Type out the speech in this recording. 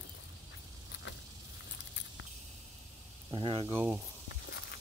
Here I go.